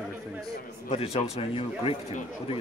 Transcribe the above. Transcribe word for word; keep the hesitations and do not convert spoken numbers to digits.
Other things. But it's also a new Greek team. What do you